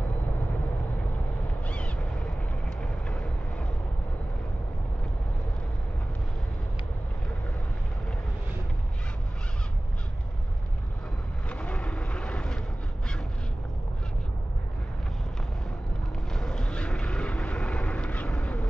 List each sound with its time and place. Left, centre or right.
2.8 s vehicle: left
11.4 s vehicle: left
16.3 s vehicle: centre